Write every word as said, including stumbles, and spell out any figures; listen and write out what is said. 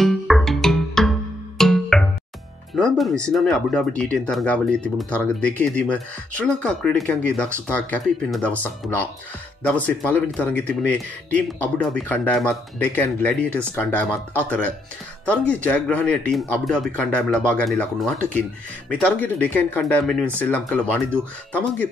November විසිනවය Abu Dhabi T ten තරඟාවලියේ තිබුණු තරඟ දෙකේදීම ශ්‍රී ලංකා ක්‍රීඩකයන්ගේ දක්ෂතා කැපී පෙනෙන දවසක් වුණා. දවසේ පළවෙනි තරඟේ තිබුණේ ටීම් අබුඩාබි කණ්ඩායමත් ඩෙකන් ග්ලැඩියේටර්ස් කණ්ඩායමත් අතර. තරඟයේ ජයග්‍රහණය ටීම් අබුඩාබි කණ්ඩායම ලබා ගන්නේ ලකුණු අටකින්. මේ තරඟයට ඩෙකන් කණ්ඩායම වෙනුවෙන් සෙල්ලම් කළ වනිදු තමන්ගේ